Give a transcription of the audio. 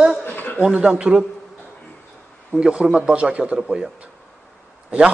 O'rnidan turib unga hurmat bajo keltirib qo'yapti.